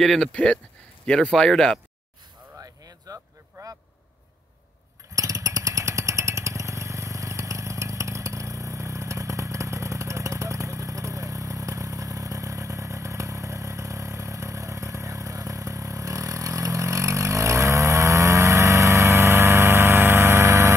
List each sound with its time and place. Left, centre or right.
0.0 s speech: centre
0.3 s speech: centre
2.6 s a sound: right
3.6 s vehicle: right
5.1 s motorcycle: right